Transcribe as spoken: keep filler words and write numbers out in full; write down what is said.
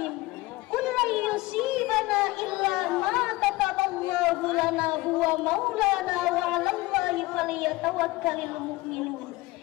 Qul lan yusibana illa ma kataballahu lana huwa maulana wa 'alallahi falyatawakkalul mu'minun.